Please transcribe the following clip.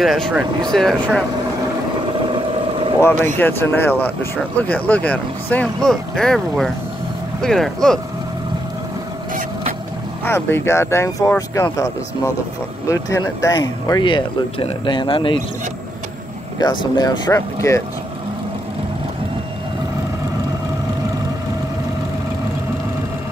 At that shrimp. You see that shrimp? Boy, I've been catching the hell out of the shrimp. Look at them. See them? Look, they're everywhere. Look at that. Look. I'd be goddamn Forrest Gump out this motherfucker. Lieutenant Dan. Where you at, Lieutenant Dan? I need you. We got some damn shrimp to catch.